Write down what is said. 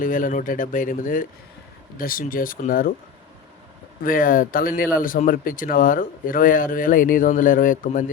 178 దర్శనం చేసుకున్నారు. తలనీలాలు సమర్పించిన వారు 26,821 మంది.